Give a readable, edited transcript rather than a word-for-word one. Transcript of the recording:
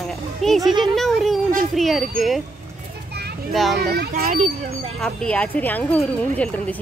ஏய் சிஜு, என்ன ஒரு ஊஞ்சல் ஃப்ரீயா இருக்கு? இந்த அப்படியா? சரி, அங்க ஒரு ஊஞ்சல் இருந்துச்சு.